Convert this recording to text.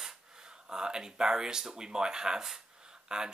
any barriers that we might have, and